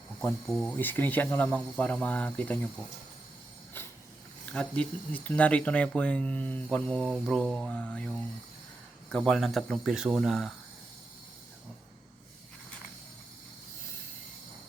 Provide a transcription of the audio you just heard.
Kung po, screenshot nyo lamang po para makita nyo po. At dito narito na po yung kwan mo bro, yung kabal ng tatlong persona.